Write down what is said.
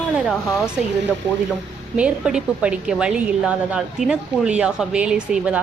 பொறியாளராக ஆசை இருந்த போதிலும் மேற்படிப்பு படிக்க வழி இல்லாததால் தினக்கூலியாக வேலை செய்வதாக.